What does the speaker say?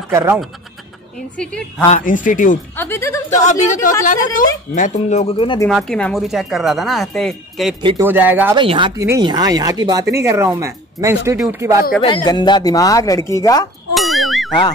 कर रहा हूँ। इंस्टीट्यूट? हाँ इंस्टीट्यूट। अभी तो तुम तो अभी तो तोतला था तू। मैं तुम लोगों को ना दिमाग की मेमोरी चेक कर रहा था ना, के फिट हो जाएगा। अबे यहाँ की नहीं, यहाँ की बात नहीं कर रहा हूँ मैं इंस्टीट्यूट की बात कर रहा हूँ। गंदा दिमाग लड़की का। हाँ।